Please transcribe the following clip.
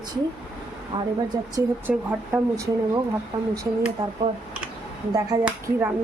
আর এবার যাচ্ছি হচ্ছে ঘরটা মুছে নেব। ঘরটা মুছে নিয়ে তারপর দেখা যাক কি রান্না।